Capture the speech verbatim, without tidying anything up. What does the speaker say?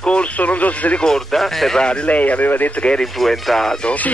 Scorso, non so se si ricorda, Eh. Ferrari, lei aveva detto che era influenzato.